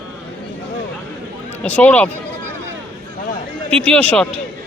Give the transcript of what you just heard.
সৌরভ তৃতীয় শট।